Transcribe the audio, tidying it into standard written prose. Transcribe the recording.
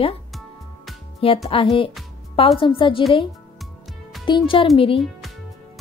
यात आहे पाव चमचा जिरे, 3-4 मिरी.